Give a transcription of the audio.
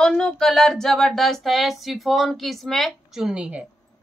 दोनों कलर जबरदस्त है। शिफॉन की इसमें चुन्नी है।